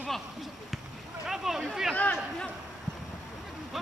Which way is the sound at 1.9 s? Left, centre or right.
Centre.